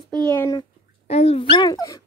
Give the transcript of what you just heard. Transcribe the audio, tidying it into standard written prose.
Be in a very.